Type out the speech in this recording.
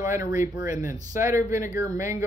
Reaper, and then cider vinegar, mango.